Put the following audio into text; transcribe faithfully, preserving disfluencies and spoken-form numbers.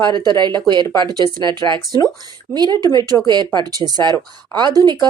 భారత్ రైళ్లకు ఏర్పాటు చేసిన ట్రాక్స్ ను మీరట్ మెట్రోకు ఏర్పాటు చేశారు. ఆధునిక.